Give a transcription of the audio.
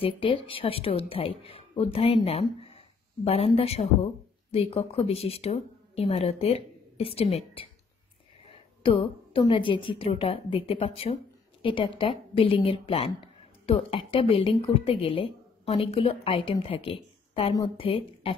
প্রজেক্টের ষষ্ঠ অধ্যায়। অধ্যায়ের নাম বারান্দাসহ দুই কক্ষ বিশিষ্ট ইমারতের এস্টিমেট। তো তোমরা যে চিত্রটা দেখতে পাচ্ছ এটা একটা বিল্ডিংয়ের প্ল্যান। তো একটা বিল্ডিং করতে গেলে অনেকগুলো আইটেম থাকে, তার মধ্যে।